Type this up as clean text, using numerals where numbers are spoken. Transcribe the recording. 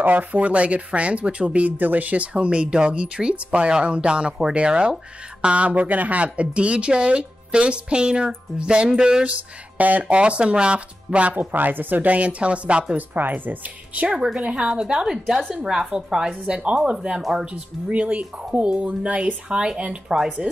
Our four-legged friends, which will be delicious homemade doggy treats by our own Donna Cordero. We're going to have a DJ, face painter, vendors, and awesome raffle prizes. So Diane, tell us about those prizes. Sure, we're going to have about a dozen raffle prizes, and all of them are just really cool, nice, high-end prizes.